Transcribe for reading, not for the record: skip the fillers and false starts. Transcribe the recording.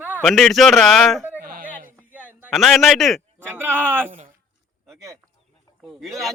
పండు ఇటు చూడరా అన్నా, ఎన్న ఇటు.